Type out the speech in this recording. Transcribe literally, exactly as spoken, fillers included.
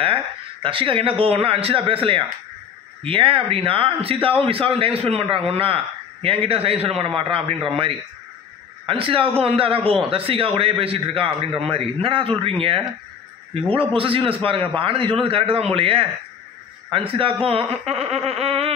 தர்ஷிகாக்கு என்ன கோவம்னா அன்சிதா பேசலையா. ஏன் அப்படின்னா அன்சிதாவும் விஷாலும் டைம் ஸ்பெண்ட் பண்ணுறாங்க ஒன்றா, என்கிட்ட டைம் ஸ்பெண்ட் பண்ண மாட்டான் அப்படின்ற மாதிரி. அன்சிதாவுக்கும் வந்து அதான் கோவம், தர்ஷிகா கூடயே பேசிகிட்டு இருக்கான் அப்படின்ற மாதிரி. என்னடா சொல்கிறீங்க, இவ்வளோ பொசசிவ்னஸ் பாருங்கள். இப்போ ஆனந்தி சொன்னது கரெக்டு தான் போலயே. அன்சிதாக்கும்.